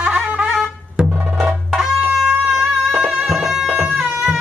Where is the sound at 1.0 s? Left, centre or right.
Centre.